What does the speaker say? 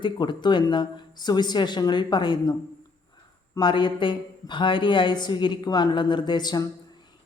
കൊടുത്തു എന്ന് സുവിശേഷങ്ങളിൽ പറയുന്നു. മറിയത്തെ ഭാര്യയായി സ്വീകരിക്കുവാനുള്ള നിർദ്ദേശം.